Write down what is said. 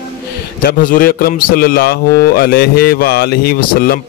जब हज़ूर अकरम सल्लल्लाहु अलैहि वसल्लम।